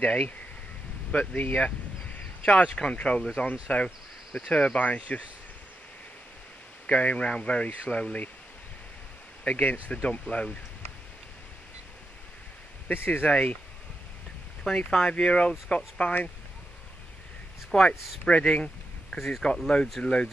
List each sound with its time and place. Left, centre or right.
0.0 s speech: left
1.6 s a sound: left
2.7 s speech: left
6.9 s speech: left
9.4 s speech: left
9.9 s speech: left
12.9 s speech: left
13.3 s speech: left
14.6 s speech: left
17.8 s speech: left
19.1 s speech: centre